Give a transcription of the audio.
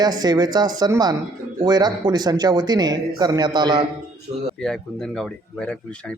या सेवेचा सन्मान वैराग पोलिसांच्या वतीने करण्यात आला. PI Kundan Gawade, Vairag police Thane.